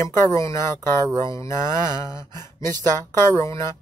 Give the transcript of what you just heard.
Corona, Corona, Mr. Corona.